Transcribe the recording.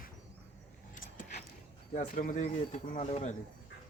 ते आश्रममध्ये तिकडून आल्यावर राहिले.